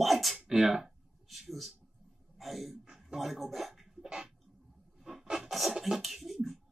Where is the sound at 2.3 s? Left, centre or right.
Centre.